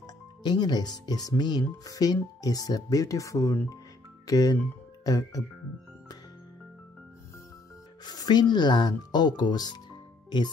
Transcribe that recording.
English is mean Finn is a beautiful girl. Finland August is.